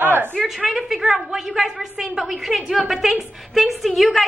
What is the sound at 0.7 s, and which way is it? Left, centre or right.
A woman's voice, centre.